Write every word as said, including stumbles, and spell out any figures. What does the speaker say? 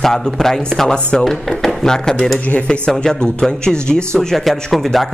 Para a instalação na cadeira de refeição de adulto. Antes disso, já quero te convidar.